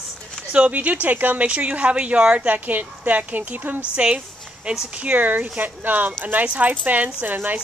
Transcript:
So if you do take him, make sure you have a yard that can keep him safe and secure. He can a nice high fence and a nice